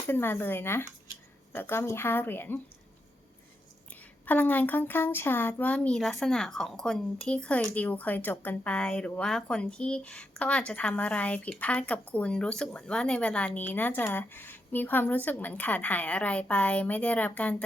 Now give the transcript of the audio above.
ขึ้นมาเลยนะ แล้วก็มี 5 เหรียญ พลังงานค่อนข้างชัดว่ามีลักษณะของคนที่เคยดิวเคยจบกันไป หรือว่าคนที่เขาอาจจะทำอะไรผิดพลาดกับคุณ รู้สึกเหมือนว่าในเวลานี้น่าจะมีความรู้สึกเหมือนขาดหายอะไรไป ไม่ได้รับการ